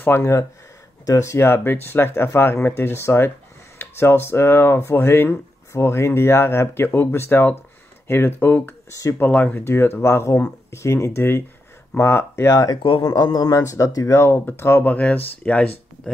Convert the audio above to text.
Ontvangen. Dus ja, een beetje slechte ervaring met deze site. Zelfs voorheen de jaren heb ik hier ook besteld. Heeft het ook super lang geduurd. Waarom? Geen idee. Maar ja, ik hoor van andere mensen dat die wel betrouwbaar is. Ja, hij